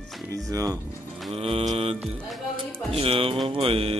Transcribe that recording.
Leva ali, pai. Ya, papai.